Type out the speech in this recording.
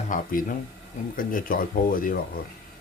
下邊啦，咁跟住再鋪嗰啲落去。